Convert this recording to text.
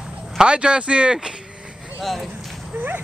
Hi, Jesse! Hi.